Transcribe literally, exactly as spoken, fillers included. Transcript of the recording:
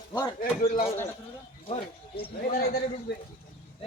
ঘর। এই। ঢুকবে।